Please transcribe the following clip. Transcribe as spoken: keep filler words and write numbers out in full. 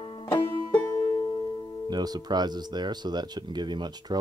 No surprises there, so that shouldn't give you much trouble.